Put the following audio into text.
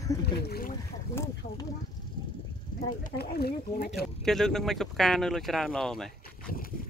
គេលើកនឹងមិនក៏ផ្កានៅលើច្រើនល្អម៉េះ។